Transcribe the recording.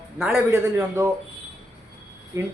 ನಾಳೆ ವಿಡಿಯೋದಲ್ಲಿ ಒಂದು.